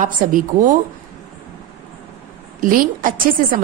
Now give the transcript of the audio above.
आप सभी को लिंग अच्छे से समझ।